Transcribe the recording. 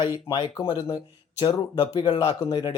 മയക്കുമരുന്ന് ചെറു ഡപ്പികളിലാക്കുന്നതിനിടെ.